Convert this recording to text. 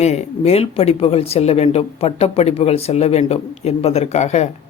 மேல் படிப்புகள் செல்ல வேண்டும், பட்டப்படிப்புகள் செல்ல வேண்டும் என்பதற்காக.